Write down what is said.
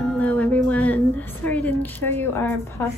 Hello everyone. Sorry I didn't show you our pasta.